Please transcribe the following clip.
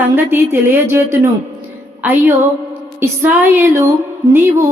సంగతి తెలియజేతును. అయ్యో ఇశ్రాయేలు, నీవు